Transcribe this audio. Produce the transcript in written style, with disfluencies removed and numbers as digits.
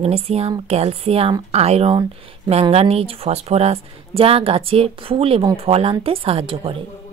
Magnesium, calcium, iron, manganese, phosphorus, যা গাছে ফুল এবং ফল আনতে সাহায্য করে।